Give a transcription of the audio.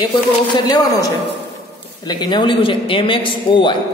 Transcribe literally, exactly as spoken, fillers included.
એ કોઈ પણ ઓફસેટ લેવાનો છે, એટલે કે અહીંયા હું લખ્યું છે એમ એક્સ ઓ વાય.